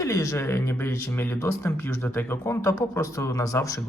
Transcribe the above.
Czyli, że nie będziecie mieli dostęp już do tego konta, po prostu na zawsze.